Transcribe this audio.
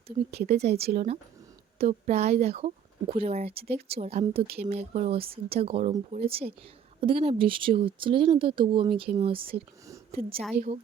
একদমই খেতে চাইছিল না। তো প্রায় দেখো ঘুরে বেড়াচ্ছে, দেখছো? আর আমি তো ঘেমে একবার অস্থির, যা গরম পড়েছে। ওদিকে না বৃষ্টি হচ্ছিলো জানো তো, তবুও আমি ঘেমে অস্থির। তো যাই হোক।